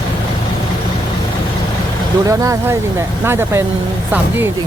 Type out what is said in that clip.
ดูแล้วน่าใช่จริงแหละ น่าจะเป็น3ยี่จริง